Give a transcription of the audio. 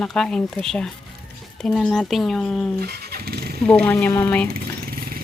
Nakain to siya. Tingnan natin yung bunga niya mamaya.